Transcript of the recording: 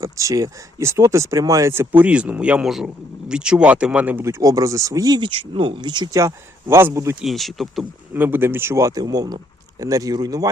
чи істоти сприймаються по-різному. Я можу відчувати, в мене будуть образи свої, ну, відчуття, у вас будуть інші. Тобто ми будемо відчувати умовно енергію руйнування.